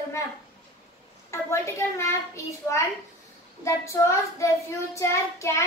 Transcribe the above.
Map. A political map is one that shows the future can.